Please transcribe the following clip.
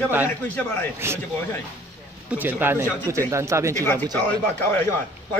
不简单呢，不简单，诈骗集团不简单。